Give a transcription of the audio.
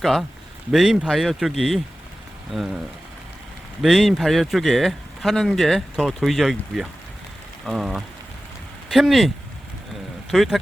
그러니까 메인 바이어 쪽에 파는 게 더 도의적이고요. 캠리, 도요타.